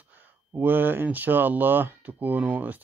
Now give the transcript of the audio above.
وإن شاء الله تكونوا.